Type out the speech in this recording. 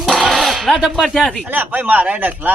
ડખલા જબ્બર થયા છે. અલ્યા ભાઈ, મારે ડખલા.